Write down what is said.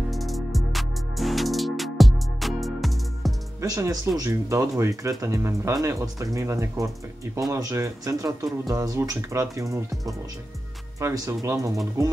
Vešanje služi da odvoji kretanje membrane od stagniranja korpe i pomaže centratoru da zvučnik vrati u nulti položaj. Pravi se uglavnom od gume.